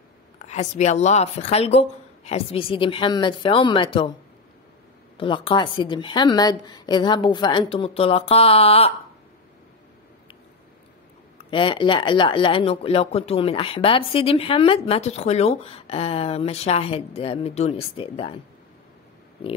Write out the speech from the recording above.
حسبي الله في خلقه، حسبي سيدي محمد في أمته. طلقاء سيدي محمد، اذهبوا فأنتم الطلقاء. لا لا، لأنه لو كنتم من أحباب سيدي محمد ما تدخلوا مشاهد من دون استئذان.